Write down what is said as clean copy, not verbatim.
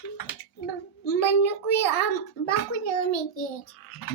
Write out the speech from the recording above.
Манюкує, а бабу не умеет.